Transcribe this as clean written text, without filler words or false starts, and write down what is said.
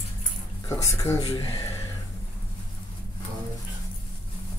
Kako se kaže? Pound.